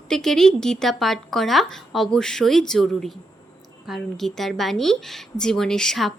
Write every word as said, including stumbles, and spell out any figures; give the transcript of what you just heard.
প্রত্যেকেরই গীতা পাঠ করা অবশ্যই জরুরি, কারণ গীতার বাণী জীবনের।